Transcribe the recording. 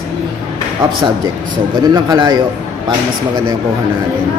Off subject. So, ganun lang kalayo para mas maganda yung kuha natin.